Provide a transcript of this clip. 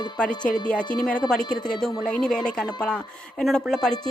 படித்து எழுதியாச்சு, இனிமேலுக்கு படிக்கிறதுக்கு எதுவும் இல்லை, இனி வேலைக்கு அனுப்பலாம், என்னோட பிள்ளை படித்து.